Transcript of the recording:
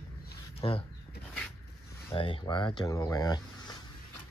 Ha. Đây quá chừng luôn các bạn ơi.